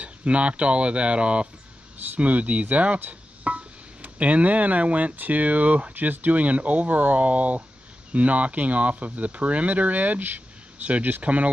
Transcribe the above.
Knocked all of that off, smoothed these out. And then I went to just doing an overall knocking off of the perimeter edge. So just coming